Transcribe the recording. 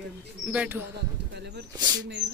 बैठो।